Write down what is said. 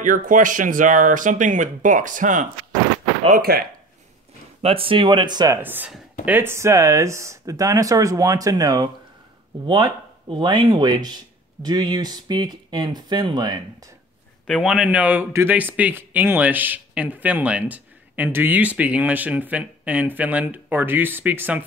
Your questions are something with books, huh? Okay, let's see what it says. It says the dinosaurs want to know, what language do you speak in Finland? They want to know, do they speak English in Finland? And do you speak English in Finland, or do you speak some